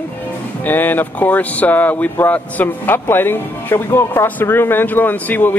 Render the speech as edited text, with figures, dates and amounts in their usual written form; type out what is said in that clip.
And of course, we brought some uplighting. Shall we go across the room, Angelo, and see what we